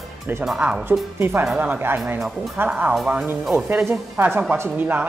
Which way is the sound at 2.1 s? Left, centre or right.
Centre.